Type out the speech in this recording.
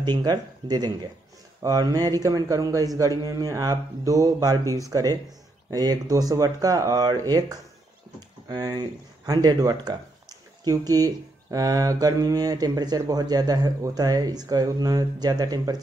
डिंगर दे देंगे। और मैं रिकमेंड करूंगा इस गाड़ी में आप दो बल्ब यूज़ करें, एक 200 वाट का और एक 100 वाट का, क्योंकि गर्मी में टेम्परेचर बहुत ज़्यादा होता है, इसका उतना ज़्यादा टेम्परेचर।